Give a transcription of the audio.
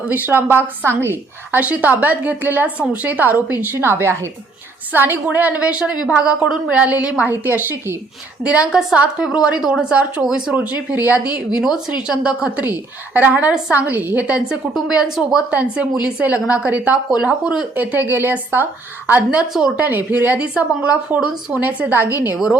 विश्रामबाग, सांगली अशी ताब्यात घेतलेल्या संशयित आरोपींची नावे आहेत. स्थानिक गुन्हे अन्वेषण विभागाकडून मिळालेली माहिती अशी की दिनांक 7 फेब्रुवारी 2024 रोजी फिर्यादी विनोद श्रीचंद खत्री, राहणार सांगली, हे त्यांचे कुटुंबियांसोबत त्यांचे मुलीचे लग्नाकरिता कोल्हापूर येथे गेले असता अज्ञात चोरट्याने फिर्यादीचा बंगला फोडून सोन्याचे दागिने व रोख.